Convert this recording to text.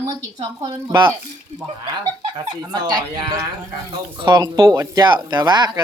เมื่อกินสองคนมันบ่แซ่บ บ่ กะสิซอยยางกะต้ม ของโปรดเจ้า แต่ว่าก็